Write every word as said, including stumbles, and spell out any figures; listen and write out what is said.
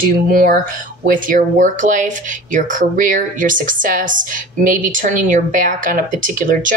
Do more with your work life, your career, your success, maybe turning your back on a particular job.